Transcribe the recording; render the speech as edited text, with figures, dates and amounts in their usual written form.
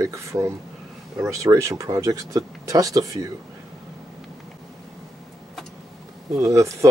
From my restoration projects to test a few. The